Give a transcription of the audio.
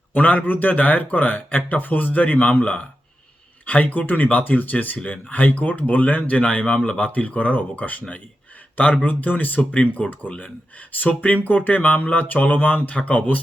ওনার বিরুদ্ধে দায়ের করা একটা ফৌজদারি মামলা হাইকোর্ট উনি বাতিল চেয়েছিলেন। হাইকোর্ট বললেন যে না, এই মামলা বাতিল করার অবকাশ নাই। তার বিরুদ্ধে উনি সুপ্রিম কোর্ট করলেন। সুপ্রিম কোর্টে মামলা চলমান থাকা অবস্থায়।